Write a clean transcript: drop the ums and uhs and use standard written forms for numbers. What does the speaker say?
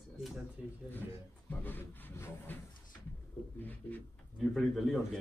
He's had 2 Ks. Yeah, I got the result on. Do you predict the Lyon game?